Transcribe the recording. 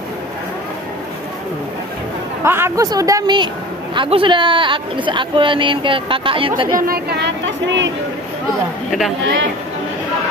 Oh, Agus udah, Mi. Agus sudah aku iniin ke kakaknya tadi. Sudah naik ke atas nih. Udah.